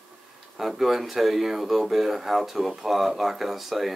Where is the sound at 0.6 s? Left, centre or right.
Centre.